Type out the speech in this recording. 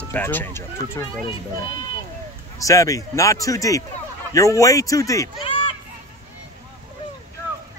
A bad changeup. 2-2. That is better. Sebby, not too deep. You're way too deep.